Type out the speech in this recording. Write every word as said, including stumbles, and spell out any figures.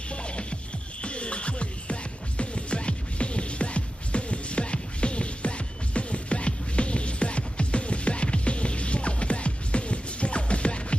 (no speech)